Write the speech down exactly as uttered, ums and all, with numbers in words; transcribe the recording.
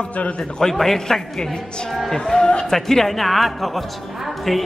Зориулаад гоё баярлалаа гэдгээ хэлж. За, тэр анаа аа тоогооч. Тэ.